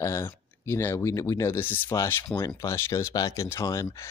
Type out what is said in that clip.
You know, we know this is Flashpoint. Flash goes back in time.